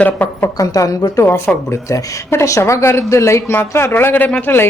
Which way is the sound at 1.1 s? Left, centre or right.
Left.